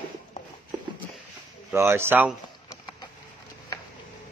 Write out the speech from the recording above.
Rồi xong.